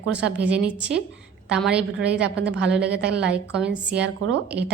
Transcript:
করে সব ভেজে নিচ্ছি। তা আমার এই ভিডিওটা যদি আপনাদের ভালো লেগে থাকে like, comment, share করো। এটা।